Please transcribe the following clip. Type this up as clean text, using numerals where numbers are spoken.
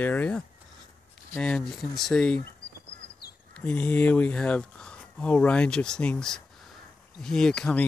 Area, and you can see in here we have a whole range of things here coming.